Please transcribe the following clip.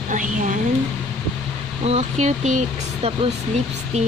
Ayan. Mga cutics, tapos lipstick.